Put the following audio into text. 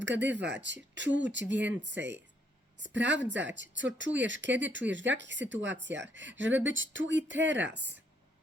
Odgadywać, czuć więcej, sprawdzać, co czujesz, kiedy czujesz, w jakich sytuacjach, żeby być tu i teraz.